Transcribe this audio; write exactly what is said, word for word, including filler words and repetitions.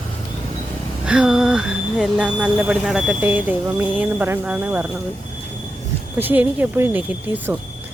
എല്ലാം നല്ലപടി നടക്കട്ടെ ദൈവമേ എന്ന് പറയുന്നതാണ് പറഞ്ഞത്. പക്ഷേ എനിക്കെപ്പോഴും നെഗറ്റീവ്സോ.